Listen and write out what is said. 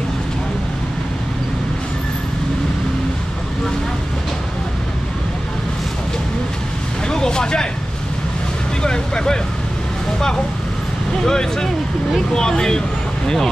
还有500块，你过来500块，500块，最后一次，大饼。没有。